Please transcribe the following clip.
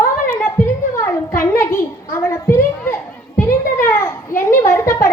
கோவலனை பிரிந்து வாழும் கண்ணகி அவனை பிரிந்ததை எண்ணி வருத்தப்பட.